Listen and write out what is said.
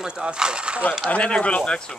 Like to ask for. Right, and then you're going up next to him.